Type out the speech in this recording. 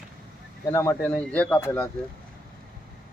એના માટેના જેક આપેલા છે.